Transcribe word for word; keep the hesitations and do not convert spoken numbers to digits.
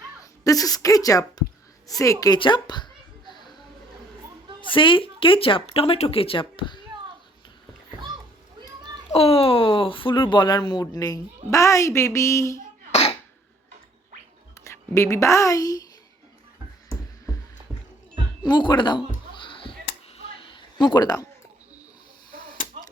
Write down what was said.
This is ketchup. Say ketchup. Say ketchup, tomato ketchup. ও, ফুলুর বলার mood নেই। Bye baby, baby bye. মু করে দাও, মু করে দাও।